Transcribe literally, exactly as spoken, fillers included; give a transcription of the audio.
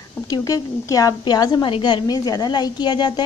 क्योंकि क्या प्याज हमारे घर में ज़्यादा लाइक किया जाता है।